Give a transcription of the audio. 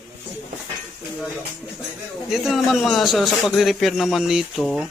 Dito naman mga sir, sa pagre-repair naman nito.